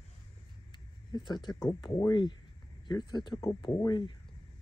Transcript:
You're such a good boy. You're such a good boy.